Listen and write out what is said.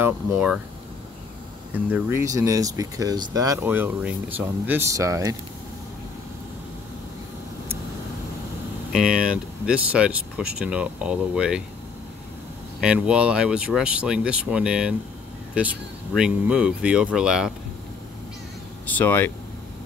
Out more, and the reason is because that oil ring is on this side and this side is pushed in all the way, and while I was wrestling this one in, this ring moved, the overlap, so I